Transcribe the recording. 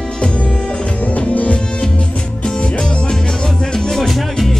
Y para que lo goce el amigo Shaggy.